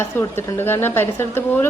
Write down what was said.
കൊടുത്തിട്ടുണ്ട്. കാരണം പരിസരത്ത് പോലും.